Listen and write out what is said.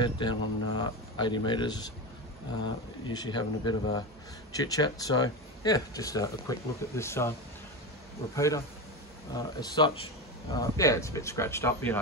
Down on 80 metres, usually having a bit of a chit chat. So yeah, just a quick look at this repeater as such. Yeah, it's a bit scratched up, you know.